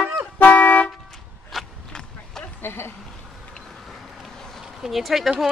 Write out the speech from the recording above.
Can you take the horn?